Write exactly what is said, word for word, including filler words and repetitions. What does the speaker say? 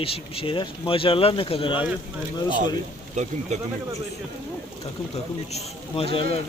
Değişik bir şeyler. Macarlar ne kadar abi? Onları sorayım. Takım takım üç yüz. Takım takım üç yüz. Macarlar.